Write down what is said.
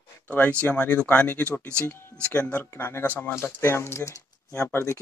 तो गाइस ये हमारी दुकान है की छोटी सी, इसके अंदर किराने का सामान रखते हैं हम। यहाँ पर देखिए।